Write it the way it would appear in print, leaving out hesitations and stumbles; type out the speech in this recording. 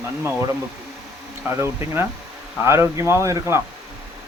நன்மை உடம்புக்கு. அதை விட்டிங்கன்னா ஆரோக்கியமாகவும் இருக்கலாம்.